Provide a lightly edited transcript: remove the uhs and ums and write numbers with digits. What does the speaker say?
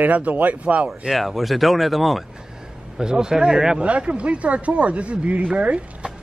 It has the white flowers. Yeah, which they don't at the moment. But it's a 7-year apple. Well, that completes our tour. This is Beautyberry.